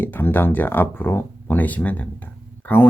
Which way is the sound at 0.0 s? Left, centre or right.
Left.